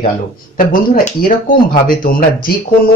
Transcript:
গেল। তা বন্ধুরা, এরকম ভাবে তোমরা যে কোনো